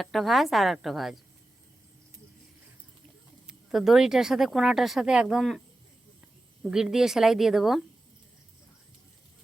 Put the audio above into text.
একটা ভাঁজ আর একটা ভাঁজ। তো দড়িটার সাথে কোনাটার সাথে একদম গিট দিয়ে সেলাই দিয়ে দেবো।